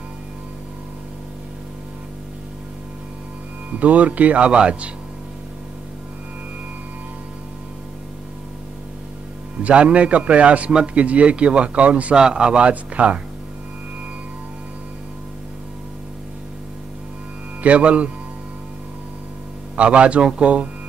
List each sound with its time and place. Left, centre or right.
3.7 s speech: right
9.6 s speech: right
17.6 s speech: right
19.7 s speech: right